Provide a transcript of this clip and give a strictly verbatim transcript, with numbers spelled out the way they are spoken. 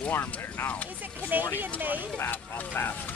Warm there now. Is it Canadian made? Fast, fast.